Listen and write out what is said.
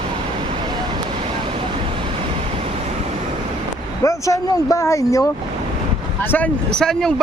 Well, saan yung bahay nyo? Saan yung